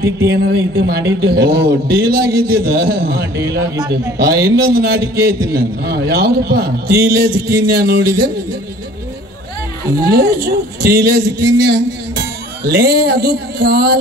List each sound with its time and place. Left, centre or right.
0.3 s a man's voice: right
9.9 s a man's voice: right
12.2 s music: right